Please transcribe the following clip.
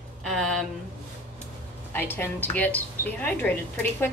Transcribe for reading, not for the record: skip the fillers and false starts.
I tend to get dehydrated pretty quickly.